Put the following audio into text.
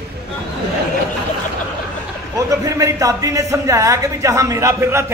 वो तो फिर मेरी दादी ने समझाया कि भी जहां मेरा फिर रहा।